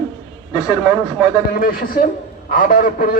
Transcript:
দেশের মানুষ ময়দানে নেমে এসেছে। আবারও।